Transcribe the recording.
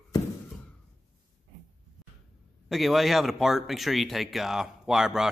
Okay, while you have it apart, make sure you take a wire brush.